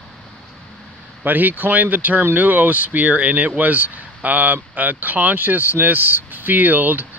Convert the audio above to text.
But he coined the term noosphere, and it was a consciousness field.